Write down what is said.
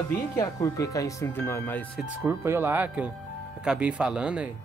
Sabia que a culpa ia cair em cima de nós, mas você desculpa eu lá, que eu acabei falando, né?